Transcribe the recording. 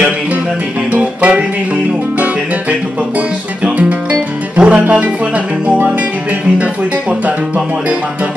Menina, menino, pare menino, ka tene peito pa poi sutiã. Por acaso foi na mesmo ano que Benvinda foi deportado pa mole mata.